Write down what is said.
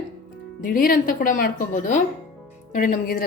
ದಿಢೀರಂತ ಕೂಡ ಮಾಡ್ಕೋಬೋದು. ನೋಡಿ, ನಮ್ಗೆ.